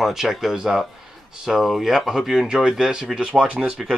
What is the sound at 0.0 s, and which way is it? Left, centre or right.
Speech, centre.